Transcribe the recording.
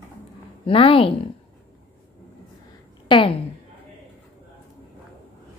9, 10.